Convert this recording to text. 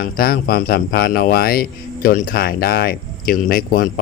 สร้างความสัมพันธ์เอาไว้จนขายได้ จึงไม่ควร